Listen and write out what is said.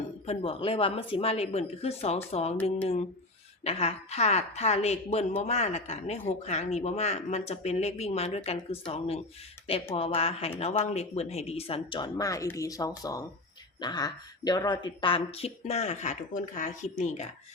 เพิ่นบอกเลยว่ามันสิมาเลขเบิ้ลก็คือ2211นะคะ ถ้าเลขเบิ้ลบ่มาละกันในหกหางนี้บ่มา มันจะเป็นเลขวิ่งมาด้วยกันคือ21แต่พอว่าให้ระวังเลขเบิ้ลให้ดีสัญจรมาอีดี22นะคะ เดี๋ยวรอติดตามคลิปหน้าค่ะ ทุกคนคะคลิปนี้ก็